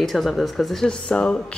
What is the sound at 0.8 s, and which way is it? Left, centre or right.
Speech, centre.